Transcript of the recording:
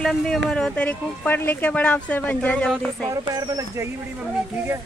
लंबी उम्र हो तेरी, खूब पढ़ लिख के बड़ा अफसर बन जा जल्दी से। पैर पे लग जाएगी बड़ी मम्मी, ठीक है।